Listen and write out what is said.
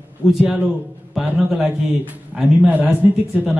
उज्यालो पार्नका लागि हामीमा राजनीतिक चेतना।